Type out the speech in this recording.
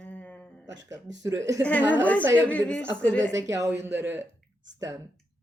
Başka bir sürü daha sayabiliriz. Başka bir Akıl ve zeka oyunları, STEM.